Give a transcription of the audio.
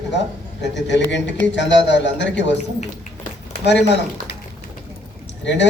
ప్రతి తెలుగింటికి చందాదారులందరికీ వస్తుంది. మరి మనం రెండు